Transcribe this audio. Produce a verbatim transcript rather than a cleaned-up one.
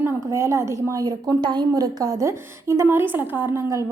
நமக்கு வேலை அதிகமாக இருக்கும், டைம் இருக்காது. இந்த மாதிரி சில காரணங்கள்.